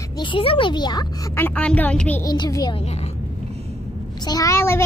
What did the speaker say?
This is Olivia, and I'm going to be interviewing her. Say hi, Olivia.